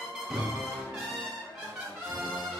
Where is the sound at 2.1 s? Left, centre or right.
Centre.